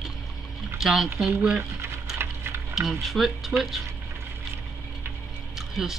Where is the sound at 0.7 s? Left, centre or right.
Centre.